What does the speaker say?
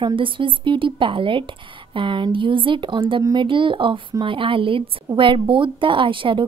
From the Swiss Beauty palette and use it on the middle of my eyelids where both the eyeshadow